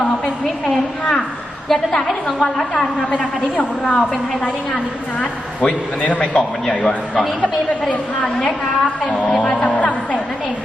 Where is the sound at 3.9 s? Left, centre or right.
Left.